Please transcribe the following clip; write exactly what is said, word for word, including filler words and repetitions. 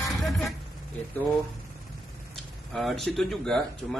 Itu uh, di situ juga, cuma.